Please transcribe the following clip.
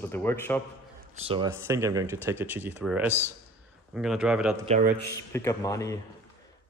At the workshop, so I think I'm going to take the GT3 RS. I'm gonna drive it out the garage, pick up Mani.